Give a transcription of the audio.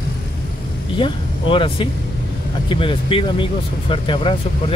Y ya, ahora sí, aquí me despido, amigos. Un fuerte abrazo, cordial.